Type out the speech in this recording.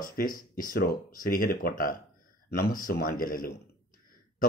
Space ISRO Sriharikota నమస్సుమాంజలు.